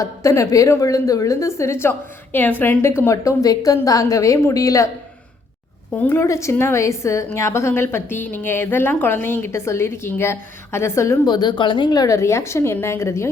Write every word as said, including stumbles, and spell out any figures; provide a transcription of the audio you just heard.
அத்தனை பேரும் விழுந்து விழுந்து சிரித்தோம். என் ஃப்ரெண்டுக்கு மட்டும் வெக்கம் தாங்கவே முடியல. உங்களோட சின்ன வயசு ஞாபகங்கள் பற்றி நீங்கள் எதெல்லாம் குழந்தைங்கிட்ட சொல்லியிருக்கீங்க, அதை சொல்லும்போது குழந்தைங்களோட ரியாக்ஷன் என்னங்கிறதையும்.